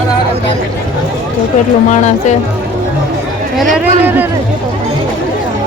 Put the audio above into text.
તો કેટલું માણસ છે. અરે રે રે રે રે.